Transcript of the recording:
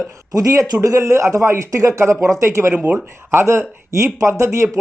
പുതിയ ചുടുകല്ല് അഥവാ ഇഷ്ടിക കഥ പുറത്തേക്ക് വരുമ്പോൾ അത് ഈ പദ്ധതിയെ